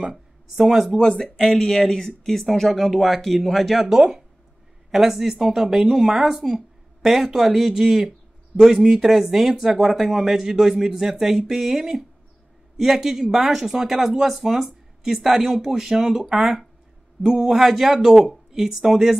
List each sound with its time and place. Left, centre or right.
0.6 s speech: centre
0.9 s speech: centre
3.8 s speech: centre